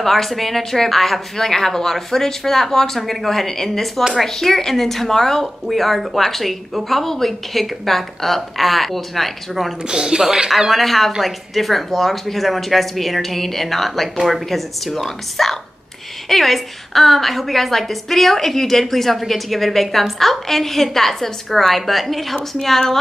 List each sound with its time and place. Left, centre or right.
0.0 s speech: centre
5.7 s a woman's voice: centre
9.8 s a woman's voice: right
10.7 s a woman's voice: centre
15.4 s a woman's voice: centre